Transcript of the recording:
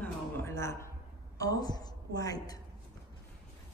Màu gọi là off white.